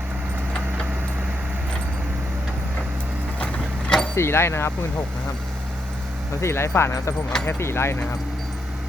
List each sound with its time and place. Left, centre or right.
3.3 s vehicle: centre
4.1 s speech: left
6.4 s speech: left